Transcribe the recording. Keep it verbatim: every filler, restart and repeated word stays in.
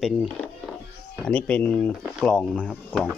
เป็น อันนี้เป็นกล่องนะครับกล่อง